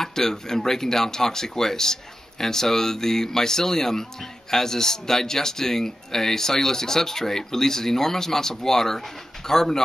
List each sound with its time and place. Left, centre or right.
0.0 s speech: centre